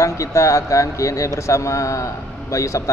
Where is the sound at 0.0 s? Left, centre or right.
Left.